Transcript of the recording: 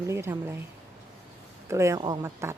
ไม่รู้จะทำอะไร ก็เลยเอาออกมาตัด